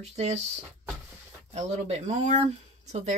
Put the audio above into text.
This a little bit more. So there.